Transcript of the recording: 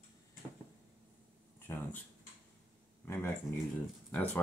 Chunks. Maybe I can use it. That's why.